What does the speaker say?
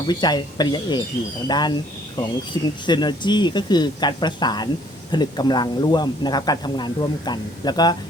วิจัยปริญญาเอกอยู่ทางด้านของ Synergy ก็คือการประสานผนึกกำลังร่วมนะครับ การทำงานร่วมกัน แล้วก็